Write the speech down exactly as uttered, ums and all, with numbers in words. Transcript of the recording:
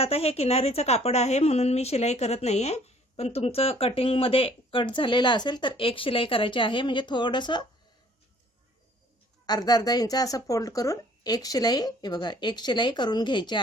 आता हे किनारीचं कापड आहे म्हणून मी शिलाई करत नाही आहे, पण तुमचं कटिंगमध्ये कट झालेलं असेल तर एक शिलाई करायची आहे. म्हणजे थोडंसं अर्धा अर्धा इंच असं फोल्ड करून एक शिलाई, हे बघा, एक शिलाई करून घ्यायची.